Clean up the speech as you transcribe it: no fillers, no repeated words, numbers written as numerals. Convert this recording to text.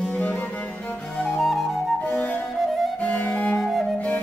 (no speech)